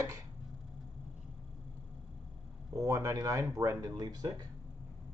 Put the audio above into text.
199, Brendan Leipsic.